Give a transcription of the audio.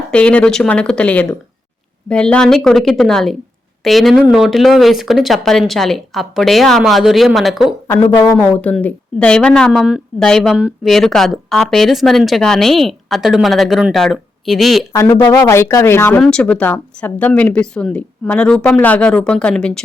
తేనె రుచి మనకు తెలియదు. బెల్లాన్ని కొరికి తినాలి. తేనెను నోటిలో వేసుకుని చప్పరించాలి. అప్పుడే ఆ మాధుర్యం మనకు అనుభవం అవుతుంది. దైవనామం, దైవం వేరు కాదు. ఆ పేరు స్మరించగానే అతడు మన దగ్గరుంటాడు. ఇది అనుభవ వైకవేద్యం. నామం చెబుతాం, శబ్దం వినిపిస్తుంది. మన రూపంలాగా రూపం కనిపించదు.